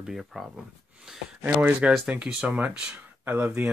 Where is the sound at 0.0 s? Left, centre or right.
Centre.